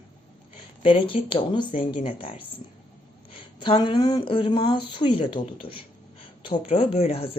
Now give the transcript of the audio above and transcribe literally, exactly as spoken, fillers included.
Bereketle onu zengin edersin. Tanrı'nın ırmağı su ile doludur. Toprağı böyle hazır.